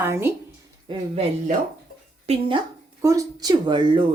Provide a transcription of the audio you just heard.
വെല്ലം, പിന്നെ കുറച്ച് വെള്ളം.